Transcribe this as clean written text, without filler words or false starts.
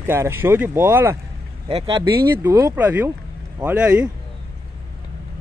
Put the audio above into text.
Cara, show de bola. É cabine dupla, viu? Olha aí.